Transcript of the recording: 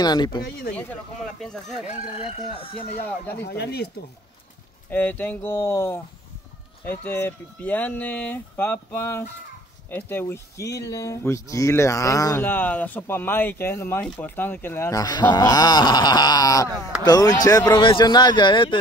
Nipe. Piénselo cómo la piensa hacer. ¿Qué ingrediente tiene ya listo? Ya listo. Tengo pipianes, papas, whisky. Whisky, ah. Tengo la sopa Maggi, que es lo más importante que le da. Ajá. Todo un chef profesional ya este.